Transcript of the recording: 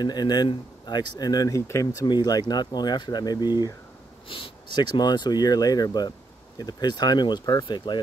And then he came to me like not long after that, maybe 6 months or a year later, but his timing was perfect. Like I